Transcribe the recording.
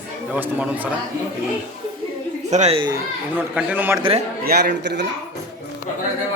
ವ್ಯವಸ್ಥೆ ಮಾಡೋಣ ಸರ. ಸರ, ಇದು ನೋಡಿ, ಕಂಟಿನ್ಯೂ ಮಾಡ್ತೀರಿ? ಯಾರು ಹೇಳ್ತೀರಿ ಇದನ್ನು?